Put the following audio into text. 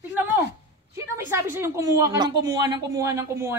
Tingnan mo. Sino may sabi sa'yo kumuha ka ng kumuha ng kumuha ng kumuha?